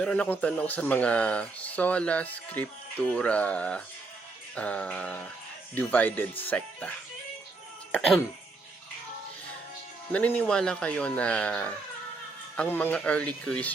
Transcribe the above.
Meron akong tanong sa mga Sola Scriptura divided secta. Naniniwala kayo na ang mga early